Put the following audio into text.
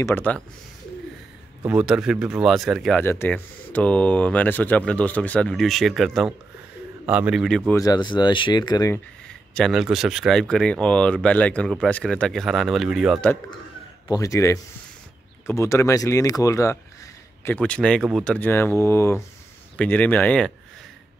पड़ता, कबूतर फिर भी परवाज़ करके आ जाते हैं। तो मैंने सोचा अपने दोस्तों के साथ वीडियो शेयर करता हूँ। आप मेरी वीडियो को ज़्यादा से ज़्यादा शेयर करें, चैनल को सब्सक्राइब करें और बेल आइकन को प्रेस करें ताकि हर आने वाली वीडियो आप तक पहुँचती रहे। कबूतर मैं इसलिए नहीं खोल रहा कि कुछ नए कबूतर जो हैं वो पिंजरे में आए हैं।